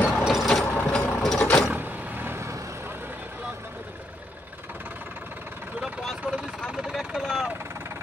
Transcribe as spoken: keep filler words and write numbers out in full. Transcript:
ভিডিওটা পজ করে তুই সামনে থেকে একটা লাও।